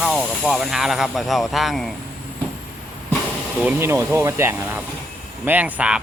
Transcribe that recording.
เข้ากับพ่อปัญหาแล้วครับมาเท่าทาง ศูนย์ฮิโนโทรมาแจ้งแล้วนะครับ แมงสาบ